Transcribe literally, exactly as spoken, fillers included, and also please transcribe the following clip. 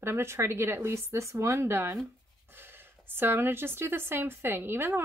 But I'm gonna try to get at least this one done. So I'm gonna just do the same thing. Even though